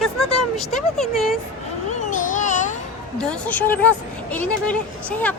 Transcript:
Arkasına dönmüş değil mi Deniz? Niye? Dönsün şöyle biraz eline böyle şey yap.